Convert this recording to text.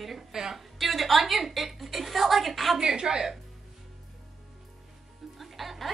Yeah. Dude, the onion, it felt like an apple. Here, try it. I